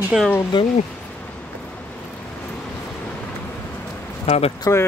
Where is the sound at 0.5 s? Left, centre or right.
Left.